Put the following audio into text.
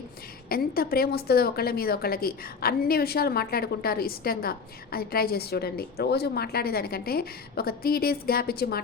ఎంత ప్రేమ వస్తుందో ఒకళ్ళ మీద ఒకళ్ళకి. అన్ని విషయాలు మాట్లాడుకుంటారు ఇష్టంగా. అది ట్రై చేసి చూడండి. రోజు మాట్లాడేదానికంటే ఒక 3 డేస్ గ్యాప్ ఇచ్చి.